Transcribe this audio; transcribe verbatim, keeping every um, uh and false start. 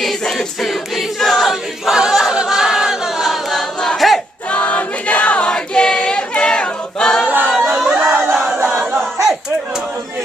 Reason to be jolly, fa la la la la la la la. Hey! Don we now our gay apparel, fa la la la la la la la. Hey!